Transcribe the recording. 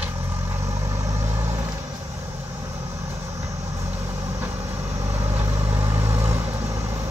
(no speech)